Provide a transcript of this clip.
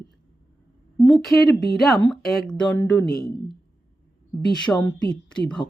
মুখের বিরাম একদণ্ড নেই। বিষম পিতৃভক্ত।